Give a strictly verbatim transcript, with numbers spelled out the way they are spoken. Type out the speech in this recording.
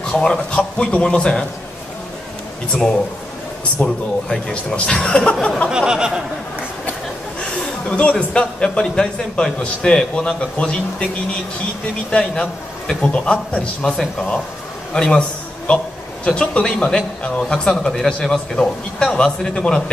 変わらない。かっこいいと思いません？いつもスポルトを拝見してました。でもどうですか、やっぱり大先輩としてこうなんか個人的に聞いてみたいなってことあったりしませんか？あります。あ、じゃあちょっとね今ね、あのたくさんの方いらっしゃいますけど、一旦忘れてもらって。